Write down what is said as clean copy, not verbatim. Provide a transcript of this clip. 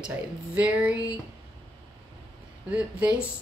Tight. Very, they